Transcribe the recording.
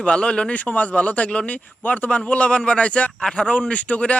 ভালো হইল নি, সমাজ ভালো থাকলো নি। বর্তমান পোলাবান বানাইছে 18-19টা করে।